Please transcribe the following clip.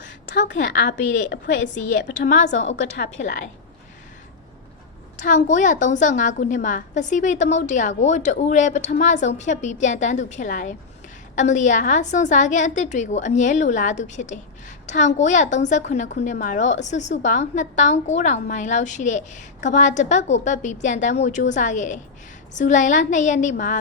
ထောက်ခံအားပေးတဲ့အဖွဲ့အစည်းရဲ့ပထမဆုံးဥက္ကဋ္ဌဖြစ်လာတယ်။1935ခုနှစ်မှာပစိဖိတ်သမုဒ္ဒရာကိုတဦးတည်းပထမဆုံးဖြတ်ပြီးပျံသန်းသူဖြစ်လာတယ်။အမလီယာဟာစွန့်စားခန်းအသစ်တွေကိုအမြဲလိုလားသူဖြစ်တယ်။1937ခုနှစ်မှာတော့စုစုပေါင်း29,000မိုင်လောက်ရှိတဲ့ကမ္ဘာတပတ်ကိုပတ်ပြီးပျံသန်းဖို့ကြိုးစားခဲ့တယ်။ဇူလိုင်လ2ရက်နေ့မှာ